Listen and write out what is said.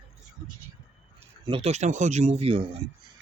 No ktoś tam chodzi, mówiłem wam.